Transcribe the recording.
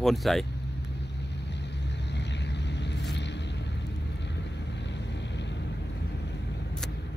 พลใส